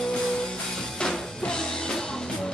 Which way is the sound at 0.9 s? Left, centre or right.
Centre.